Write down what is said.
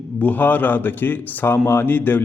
Buhara'daki Samani.